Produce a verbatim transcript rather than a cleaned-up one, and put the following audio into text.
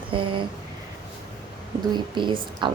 দুই পিস আলু।